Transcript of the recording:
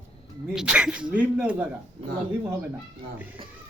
মিম, Lim নেও জায়গা। না। লিম হবে না। না।